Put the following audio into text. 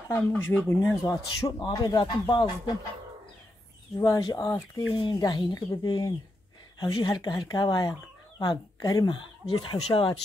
Hemû ji wê gunen zat şûn avê ratim baz didim. Ji wa jî av dikim da hînik bibin. Hew jî herka herka waya wa germa. Jî hewşa wa.